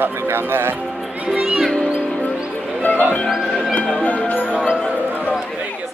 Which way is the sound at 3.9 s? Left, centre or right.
Left.